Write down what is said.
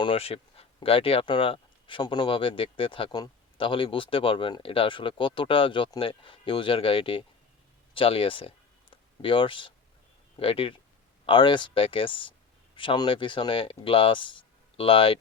Ownership. গাড়িটি আপনারা সম্পূর্ণভাবে দেখতে থাকুন, তাহলেই বুঝতে পারবেন এটা আসলে কতটা যত্নে ইউজার গাড়িটি চালিয়েছে। ভিউয়ার্স, গাড়িটির RS package, সামনে পিছনে গ্লাস, লাইট।